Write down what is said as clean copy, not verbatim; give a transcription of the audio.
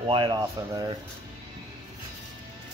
White off of there.